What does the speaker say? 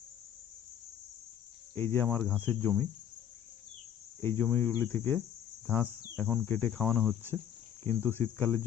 এই যে আমার ঘাসের জমি, এই জমিগুলি থেকে ঘাস এখন কেটে খাওয়ানো হচ্ছে, কিন্তু শীতকালের।